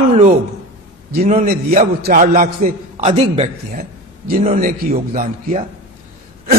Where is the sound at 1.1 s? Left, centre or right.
Right.